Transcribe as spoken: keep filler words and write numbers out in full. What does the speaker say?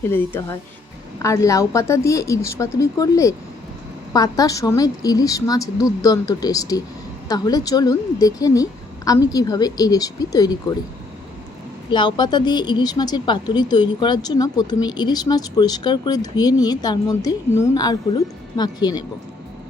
ফেলে দিতে হয়। আর লাউ পাতা দিয়ে ইলিশ পাতুরি করলে পাতা সমেত ইলিশ মাছ দুর্দান্ত টেস্টি। তাহলে চলুন দেখে নিই আমি কিভাবে এই রেসিপি তৈরি করি। লাউ পাতা দিয়ে ইলিশ মাছের পাতুরি তৈরি করার জন্য প্রথমে ইলিশ মাছ পরিষ্কার করে ধুয়ে নিয়ে তার মধ্যে নুন আর হলুদ মাখিয়ে নেব।